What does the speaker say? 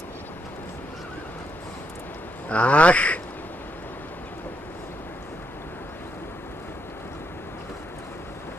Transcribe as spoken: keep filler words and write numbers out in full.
Ach!